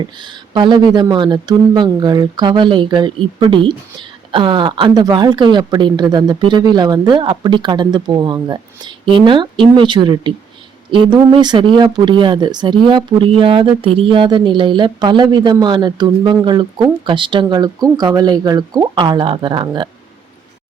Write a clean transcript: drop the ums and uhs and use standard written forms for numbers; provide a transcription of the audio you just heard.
பலவிதமான துன்பங்கள், கவலைகள், இப்படி அந்த வாழ்க்கை அப்படின்றது அந்த பிறவில வந்து அப்படி கடந்து போவாங்க. ஏன்னா இம்மெச்சூரிட்டி, எதுவுமே சரியா புரியாது. சரியா புரியாத தெரியாத நிலையில பலவிதமான துன்பங்களுக்கும் கஷ்டங்களுக்கும் கவலைகளுக்கும் ஆளாகிறாங்க.